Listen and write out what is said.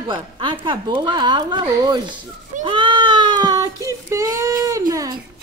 Acabou a aula hoje. Ah, que pena!